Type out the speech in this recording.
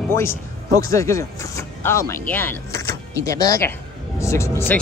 Boys, folks, oh my God, eat that burger. Six.